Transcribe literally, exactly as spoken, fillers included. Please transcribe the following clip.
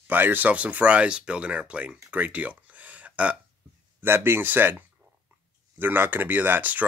Buy yourself some fries, build an airplane. Great deal. Uh, that being said, they're not gonna be that strong.